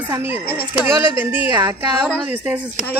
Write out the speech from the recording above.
Amigos, que Dios les bendiga a cada uno de ustedes suscriptores.